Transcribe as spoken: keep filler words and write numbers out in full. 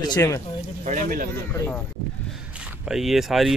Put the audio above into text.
छः में। बड़े में लगने। हाँ भाई ये सारी।